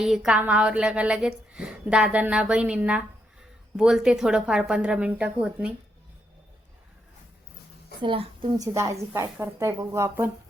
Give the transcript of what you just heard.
काम आवरलं का लगेच दादांना बहिणींना बोलते थोडंफार, 15 मिनटं होत नाही. चला, तुमची दाजी काय करताय बघू आपण.